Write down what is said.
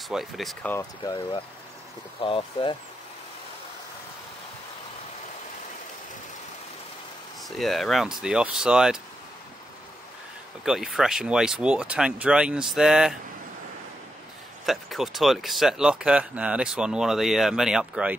Just wait for this car to go to the path there. So yeah, around to the offside. We've got your fresh and waste water tank drains there. Thetford toilet cassette locker. Now this one, one of the many upgrades.